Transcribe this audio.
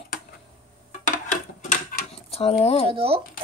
저는 저도.